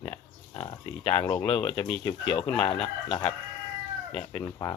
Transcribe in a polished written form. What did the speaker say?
เนี่ย สีจางลงเริ่มก็จะมีเขียวๆขึ้นมาแล้วนะครับ เนี่ยเป็นความ